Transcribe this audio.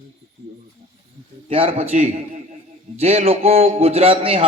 ત્યાર પછી જે લોકો ગુજરાતની.